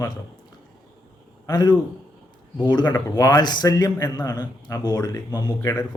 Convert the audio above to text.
മാത്രം. അങ്ങനൊരു ബോർഡ് കണ്ടപ്പോൾ വാത്സല്യം എന്നാണ് ആ ബോർഡിൽ മമ്മൂക്കയുടെ ഒരു